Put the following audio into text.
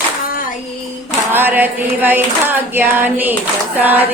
Sai. Bharati వైభాగ్యాన్ని ప్రసాది.